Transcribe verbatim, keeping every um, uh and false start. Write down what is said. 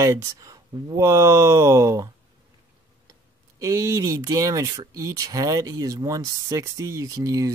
Heads. Whoa. eighty damage for each head. He is one sixty. You can use